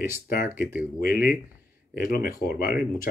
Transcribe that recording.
Esta que te duele es lo mejor, ¿vale? Mucha